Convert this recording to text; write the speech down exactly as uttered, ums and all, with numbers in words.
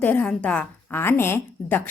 ಅಂತ ಆನೆ. ದಕ್ಷ.